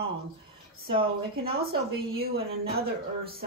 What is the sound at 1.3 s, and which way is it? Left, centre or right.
Speech, right.